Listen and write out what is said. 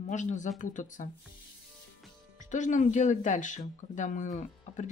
Можно запутаться. Что же нам делать дальше, когда мы